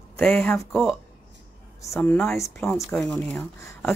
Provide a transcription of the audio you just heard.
They have got some nice plants going on here.